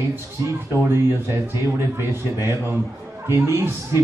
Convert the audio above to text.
Gesicht alle, ihr seid eh alle fesche Weiber und genießt die.